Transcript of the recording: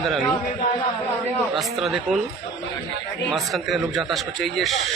আমি রাস্তাটা দেখুন, মাঝখান থেকে লোক যাতায়াত করছে। এই যে।